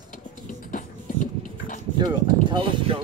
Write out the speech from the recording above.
Dude, tell the strong.